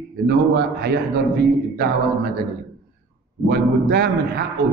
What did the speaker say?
ان هو هيحضر في الدعوة المدنية. والمتهم من حقه.